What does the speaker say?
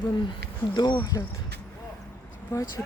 Робимо догляд. Бачите?